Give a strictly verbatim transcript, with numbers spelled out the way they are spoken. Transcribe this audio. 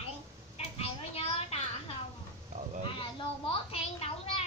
Các bạn có nhớ ta không? Trời ơi. À, robot hang động đó.